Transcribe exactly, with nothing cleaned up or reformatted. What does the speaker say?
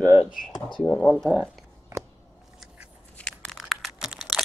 Judge. Two in one pack.